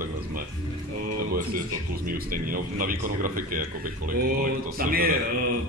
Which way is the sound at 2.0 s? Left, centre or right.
Right.